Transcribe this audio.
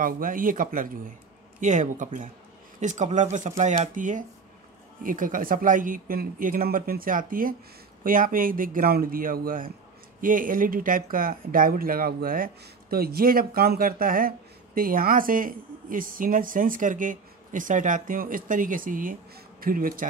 हुआ है। ये कपलर जो है, ये है वो कपलर। इस कपलर पर सप्लाई आती है, एक सप्लाई की pin 1 number pin से आती है और यहाँ पे एक ग्राउंड दिया हुआ है। ये LED type का डायोड लगा हुआ है। तो ये जब काम करता है तो यहाँ से इस सिग्नल सेंस करके इस साइड आते हैं, इस तरीके से ये फीडबैक।